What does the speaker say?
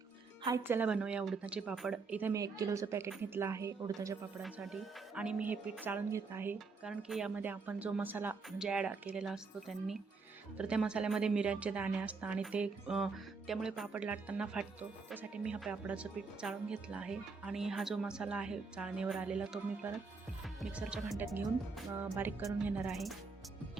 हाय, चला बनवूया उडदाचे पापड. इथे मी 1 किलोचं पॅकेट घेतलं आहे उडदाच्या पापडांसाठी आणि मी हे पीठ चाळून घेत आहे, कारण की यामध्ये आपण जो मसाला म्हणजे ॲड केलेला असतो त्यांनी, तर त्या मसाल्यामध्ये मिऱ्याचे दाणे असतात आणि ते त्यामुळे पापड लाटताना फाटतो. त्यासाठी मी हा पापडाचं पीठ चाळून घेतलं आहे आणि हा जो मसाला आहे चाळणीवर आलेला तो मी परत मिक्सरच्या भांड्यात घेऊन बारीक करून घेणार आहे.